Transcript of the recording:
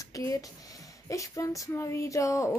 Geht. Ich bin's mal wieder.